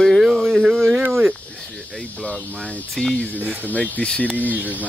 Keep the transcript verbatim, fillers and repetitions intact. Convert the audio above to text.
Here we, here we, here we. This shit A block, man. Teasing, Mister Make this shit easy, man.